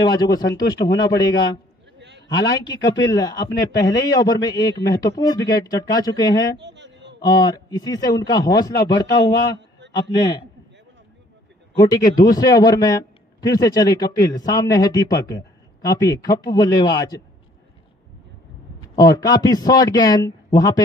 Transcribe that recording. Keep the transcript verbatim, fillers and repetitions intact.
बल्लेबाजों को संतुष्ट होना पड़ेगा। हालांकि कपिल अपने पहले ही ओवर में एक महत्वपूर्ण विकेट चटका चुके हैं और इसी से उनका हौसला बढ़ता हुआ अपने कोटि के दूसरे ओवर में फिर से चले कपिल। सामने है दीपक, काफी खप्पू बल्लेबाज और काफी शॉर्ट गेंद वहां पे।